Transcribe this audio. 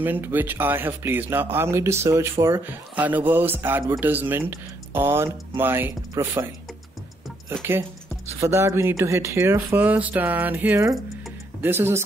Which I have placed. Now I'm going to search for Anubhav's advertisement on my profile. Okay, so for that we need to hit here first, and here this is a